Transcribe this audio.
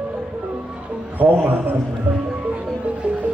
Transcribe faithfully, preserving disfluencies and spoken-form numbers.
เขามาทำไม